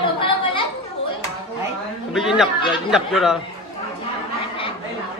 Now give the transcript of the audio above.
Bị nhập vô rồi.